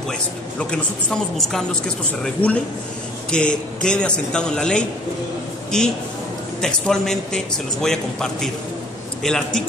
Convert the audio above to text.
Lo que nosotros estamos buscando es que esto se regule, que quede asentado en la ley y textualmente se los voy a compartir. El artículo